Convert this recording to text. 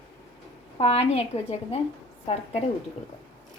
പാനിയാക്കി വെച്ചേക്കുന്ന ശർക്കര ഊറ്റി കൊടുക്കുക.